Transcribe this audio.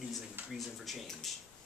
Reason for change.